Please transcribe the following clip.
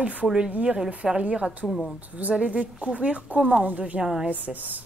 Il faut le lire et le faire lire à tout le monde. Vous allez découvrir comment on devient un SS.